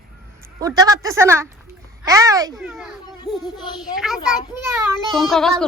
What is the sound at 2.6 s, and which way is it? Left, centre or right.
A child's voice, centre.